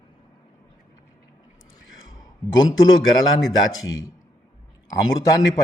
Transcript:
గొంతులో గరళాన్ని దాచి అమృతాన్ని.